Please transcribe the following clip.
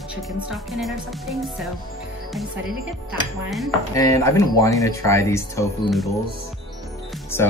Chicken stock in it or something, so I decided to get that one. And I've been wanting to try these tofu noodles, so.